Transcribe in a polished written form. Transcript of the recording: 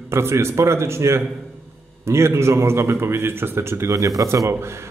Pracuje sporadycznie, niedużo można by powiedzieć, przez te 3 tygodnie pracował.